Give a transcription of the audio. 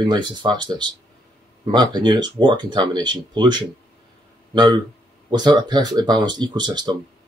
Life the fastest? In my opinion, it's water contamination, pollution. Now, without a perfectly balanced ecosystem,